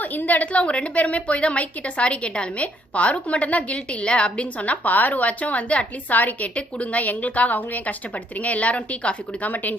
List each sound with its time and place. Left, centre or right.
0.0 s a woman's voice: left